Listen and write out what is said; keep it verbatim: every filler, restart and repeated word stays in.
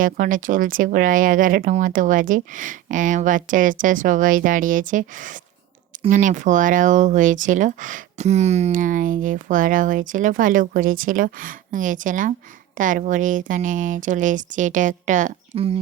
এখনও চলছে, প্রায় এগারোটা মতো বাজে। বাচ্চা কাচ্চা সবাই দাঁড়িয়েছে। এখানে ফোয়ারাও হয়েছিল, এই যে ফোয়ারা হয়েছিল, ভালো করেছিল, গেছিলাম। তারপরে এখানে চলে এসেছি, এটা একটা।